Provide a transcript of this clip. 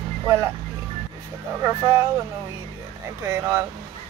Well, the photographer, we know we I'm paying all.